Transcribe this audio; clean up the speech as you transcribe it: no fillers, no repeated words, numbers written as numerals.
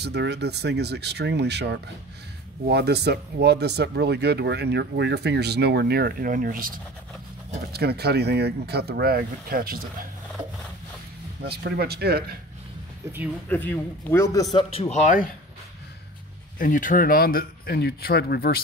This thing is extremely sharp. Wad this up really good to where your fingers is nowhere near it, and you're just, if it's going to cut anything, it can cut the rag if it catches it. And that's pretty much it. If you wield this up too high and you turn it on and you try to reverse